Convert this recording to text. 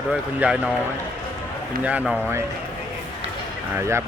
ด้วยคุณยายน้อย คุณย่าน้อย ย่า